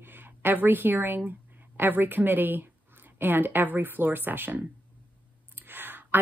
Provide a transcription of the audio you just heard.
Every hearing, every committee, and every floor session. I